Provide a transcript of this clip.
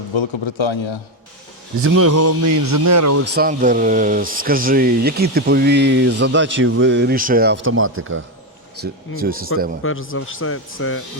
Великобританія. Зі мною головний інженер Олександр. Скажи, які типові задачі вирішує автоматика цієї системи? Перш за все, це